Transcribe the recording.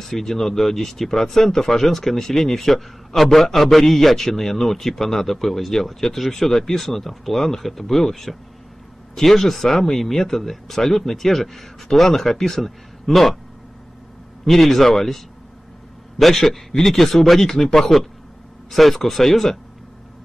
Сведено до 10%, а женское население все оборияченное, ну, типа надо было сделать. Это же все дописано там в планах, это было все. Те же самые методы, абсолютно те же, в планах описаны, но не реализовались. Дальше Великий освободительный поход Советского Союза.